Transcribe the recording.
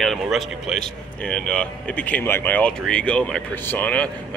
Animal rescue place, and it became like my alter ego, my persona.